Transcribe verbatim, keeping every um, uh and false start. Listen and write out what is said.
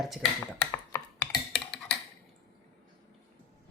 அரைச்சிக்க வேண்டியதான்.